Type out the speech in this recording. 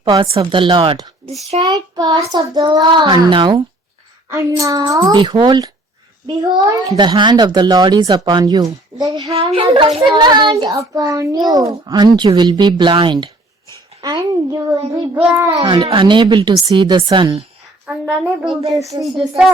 Paths of the Lord. The straight paths of the Lord. And now, And now, behold, behold, the hand of the Lord is upon you, the hand of the Lord is upon you, and you will be blind and you will be blind and unable to see the sun. And unable to see the sun.